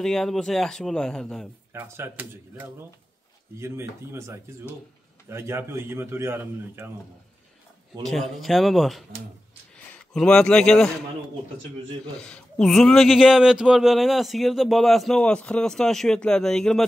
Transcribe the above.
Degani bo'lsa yaxshi bo'ladi har doim. Yaxshi aytdim shekilli, biroq 27, 28 yo'q. Ya gap yo'q, 24,5 million kami bor. Bo'laveradimi? Kami bor. Hurmatli akalar, mana o'rtacha bo'zak emas. Uzunligiga ham e'tibor beringlar. Sigirda bolasini ovoz Qirg'iziston shvedlardan. 20.